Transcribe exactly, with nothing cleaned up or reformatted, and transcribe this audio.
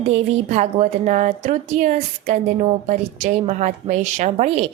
દેવી ભાગવતના તૃતીય સ્કંદનો પરિચય મહાત્મય સાંભળીએ.